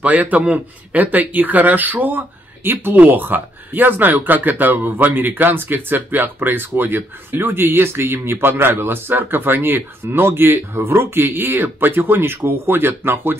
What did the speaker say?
Поэтому это и хорошо, и плохо. Я знаю, как это в американских церквях происходит. Люди, если им не понравилась церковь, они ноги в руки и потихонечку уходят, находят.